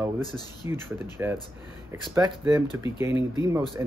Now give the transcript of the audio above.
This is huge for the Jets. Expect them to be gaining the most